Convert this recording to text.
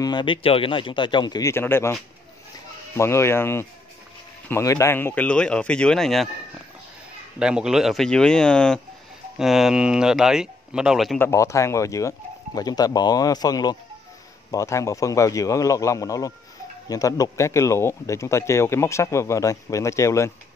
Biết chơi cái này chúng ta trồng kiểu gì cho nó đẹp không? Mọi người đang một cái lưới ở phía dưới này nha. Đang một cái lưới ở phía dưới đấy. Bắt đầu là chúng ta bỏ than vào giữa và chúng ta bỏ phân luôn. Bỏ than bỏ phân vào giữa lọt lông của nó luôn. Chúng ta đục các cái lỗ để chúng ta treo cái móc sắt vào đây và chúng ta treo lên.